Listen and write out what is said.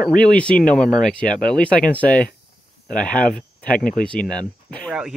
Really seen Nomamyrmex yet, but at least I can say that I have technically seen them. We're out